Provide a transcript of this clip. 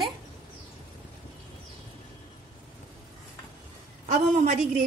अब हम हमारी ग्रेवी।